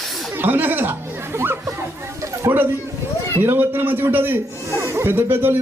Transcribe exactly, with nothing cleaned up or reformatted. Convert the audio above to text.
అవునా కదా? ఫోటోది ఇరవత్తనే మంచిగా ఉంటుంది. పెద్ద పెద్ద.